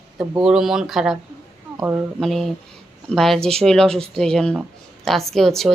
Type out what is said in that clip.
তো বউরও মন খারাপ, ওর মানে ভাইয়ের যে শরীর অসুস্থ এই জন্য। তো আজকে হচ্ছে।